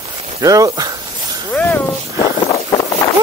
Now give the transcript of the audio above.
Go.